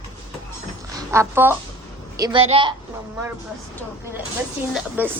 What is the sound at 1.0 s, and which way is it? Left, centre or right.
A woman's voice, centre.